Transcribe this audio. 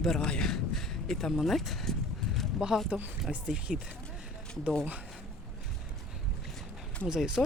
Збирає. І там монет багато. Ось цей вхід до музею.